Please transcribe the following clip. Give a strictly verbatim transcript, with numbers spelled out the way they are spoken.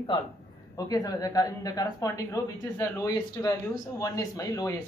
Column. Okay, so the, in the corresponding row, which is the lowest value? So one is my lowest.